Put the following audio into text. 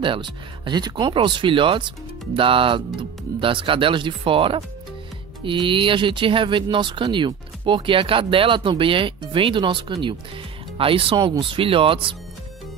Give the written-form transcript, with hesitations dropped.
Cadelas. A gente compra os filhotes das cadelas de fora e a gente revende no nosso canil, porque a cadela também vem do nosso canil. Aí são alguns filhotes.